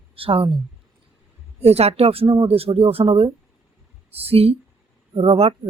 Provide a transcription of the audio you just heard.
সাহনি। এই চারটে অপশনের মধ্যে সঠিক অপশন হবে সি, রবার্ট।